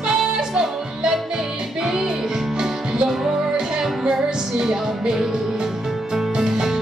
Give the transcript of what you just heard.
Boys won't let me be. Lord, have mercy on me.